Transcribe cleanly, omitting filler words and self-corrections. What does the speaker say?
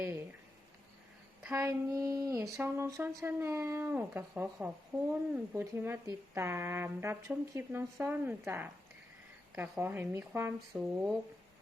ท้ายนี้ช่องน้องซ่อน Channel ก็ขอขอบคุณผู้ที่มาติดตามรับชมคลิปน้องซ่อนจ้ะ ก็ขอให้มีความสุข